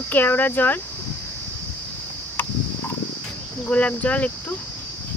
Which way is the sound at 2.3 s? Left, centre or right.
Left.